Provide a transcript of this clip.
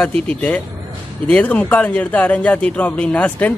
தீட்டிட்டு இது எதுக்கு 3/4 இன்ச்சு எடுத்து அரை இன்ச்சாக தீட்டுறோம் அப்படின்னா ஸ்ட்ரென்த்.